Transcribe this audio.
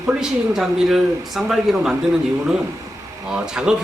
폴리싱 장비를 쌍발기로 만드는 이유는 작업